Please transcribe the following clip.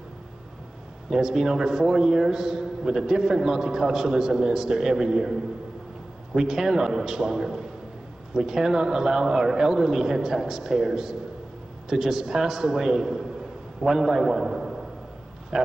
It has been over 4 years with a different multiculturalism minister every year. We cannot much longer. We cannot allow our elderly head taxpayers to just pass away one by one.